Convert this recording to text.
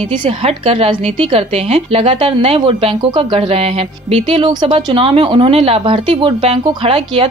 से हटकर राजनीति करते हैं, लगातार नए वोट बैंकों का गढ़ रहे हैं। बीते लोकसभा चुनाव में उन्होंने लाभार्थी वोट बैंक को खड़ा किया।